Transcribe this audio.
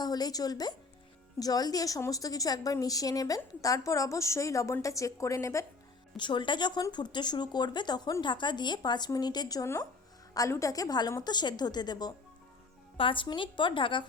হলেই চলবে। জল দিয়ে সমস্ত কিছু একবার মিশিয়ে নেবেন, তারপর অবশ্যই লবণটা চেক করে নেবেন। ঝোলটা যখন ফুটতে শুরু করবে তখন ঢাকা দিয়ে 5 মিনিটের জন্য আলুটাকে ভালো মতো সেদ্ধ হতে দেব। 5 মিনিট পর ঢাকা।